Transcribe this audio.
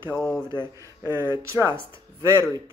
Ovde. Trust, verujte.